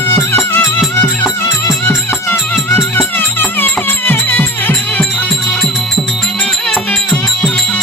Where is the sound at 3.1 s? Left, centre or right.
Left.